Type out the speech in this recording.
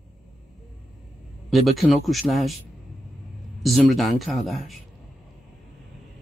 Ve bakın o kuşlar zümrüt ankalar.